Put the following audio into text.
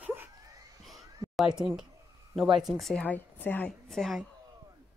No biting. No biting. Say hi. Say hi. Say hi.